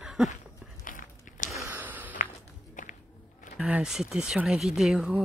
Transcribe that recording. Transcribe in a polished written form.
C'était sur la vidéo.